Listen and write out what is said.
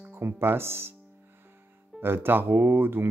Compass, Tarot, donc.